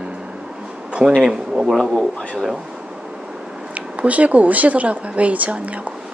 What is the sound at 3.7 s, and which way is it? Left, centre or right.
Speech, right.